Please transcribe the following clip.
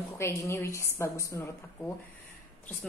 Kayak gini, which is bagus menurut aku. Terus.